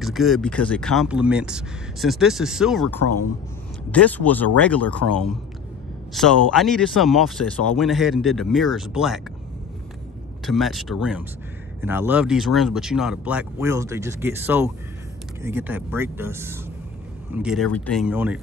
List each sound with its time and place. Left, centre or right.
0.0 s speech: centre
10.4 s speech: centre